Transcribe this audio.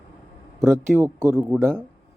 ప్రతి ఒక్కరు కూడా.